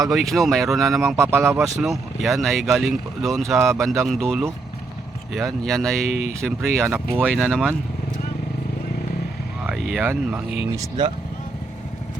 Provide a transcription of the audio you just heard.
Gawiks, no, mayroon na namang papalabas, no. Yan ay galing doon sa bandang dulo. Yan ay siyempre hanap buhay na naman. Ayan, mangingisda.